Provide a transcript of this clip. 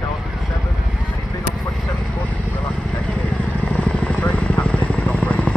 2007, and he's been on 27 Squadron for the last 10 years. The training captain is operating.